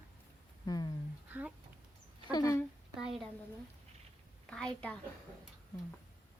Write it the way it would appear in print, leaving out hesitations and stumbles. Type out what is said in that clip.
തായിടാൻ തോന്നുന്നു. തായിട്ടാ.